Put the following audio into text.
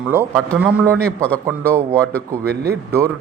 పట్టణంలోని 11వ వార్డుకు వెళ్లి డోర్.